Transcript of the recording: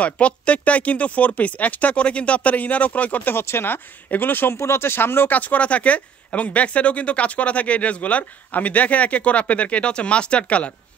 প্রত্যেকটাই কিন্তু 4 piece, extra করে কিন্তু আপনারা ইনারও ক্রয় করতে হচ্ছে না। এগুলো সম্পূর্ণ হচ্ছে সামনেও কাজ করা থাকে এবং ব্যাক সাইডেও কিন্তু কাজ করা থাকে এই ড্রেসগুলোর। আমি দেখে এক এক করে আপনাদেরকে। এটা হচ্ছে মাস্টার্ড কালার।